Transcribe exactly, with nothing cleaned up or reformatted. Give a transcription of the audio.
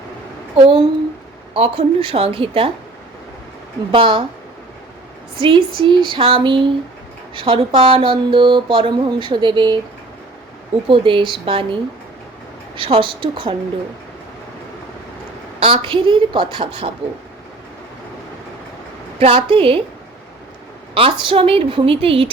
ওং অখণ্ড সংহিতা বা শ্রী শ্রী স্বামী স্বরূপানন্দ পরমহংসদেবের উপদেশ বাণী, ষষ্ঠ খণ্ড। আখেরের কথা ভাবো। প্রাতে আশ্রমের ভূমিতে ইট।